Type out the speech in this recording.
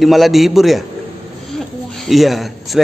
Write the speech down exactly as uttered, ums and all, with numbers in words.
Malah dihibur ya? Iya. Iya.